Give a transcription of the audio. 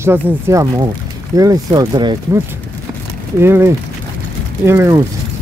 Šta sam si ja mogu? Ili se odreknut, ili uzeti.